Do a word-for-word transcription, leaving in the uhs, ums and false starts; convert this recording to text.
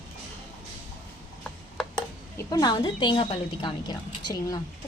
இப்போ நான் வந்து தேங்காய் பால் ஊற்றி காமிக்கிறேன், சரிங்களா?